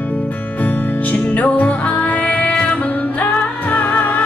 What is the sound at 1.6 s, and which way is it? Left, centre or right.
Music, left.